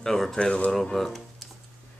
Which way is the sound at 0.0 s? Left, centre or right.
Centre.